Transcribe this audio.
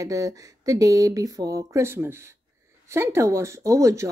The day before Christmas. Santa was overjoyed.